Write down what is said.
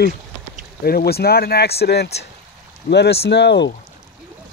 And it was not an accident, let us know.